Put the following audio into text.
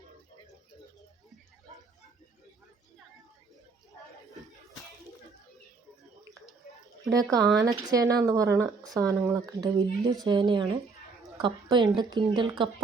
ഇവിടെയൊക്കെ ആനച്ചേന എന്ന് പറയുന്ന സാധനങ്ങളൊക്കെ ഉണ്ട്. വലിയ ചേനയാണ്. കപ്പയുണ്ട്, കിൻഡൽ കപ്പ.